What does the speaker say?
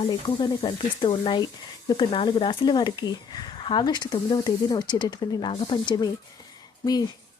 ఎక్కువగానే కనిపిస్తూ ఉన్నాయి. ఈ యొక్క 4 రాశుల వారికి ఆగస్టు 9వ తేదీన వచ్చేటటువంటి నాగపంచమి మీ